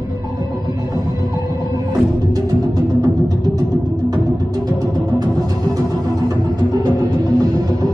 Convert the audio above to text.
(no speech)